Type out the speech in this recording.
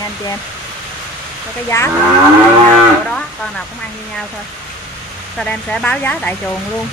Anh chị em. Có cái giá thôi, của đó con nào cũng ăn như nhau thôi. Sau đây em sẽ báo giá tại chuồng luôn.